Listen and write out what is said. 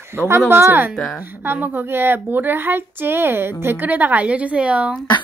너무너무 재밌다. 한번 거기에 뭐를 할지 댓글에다가 알려주세요.